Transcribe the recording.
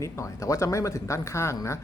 นิดหน่อย แต่ว่าจะไม่มาถึงด้านข้างนะ